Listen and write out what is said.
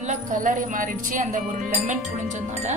நல்லா கலரே மாறிடுச்சு அந்த ஒரு லெமன் புழிஞ்சதுனால.